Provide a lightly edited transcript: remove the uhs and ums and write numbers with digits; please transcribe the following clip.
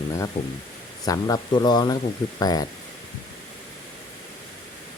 นะครับผมสำหรับตัวรองนะครับผมคือ 8